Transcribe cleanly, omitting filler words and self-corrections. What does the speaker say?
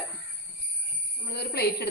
നമ്മളൊരു പ്ലേറ്റ്.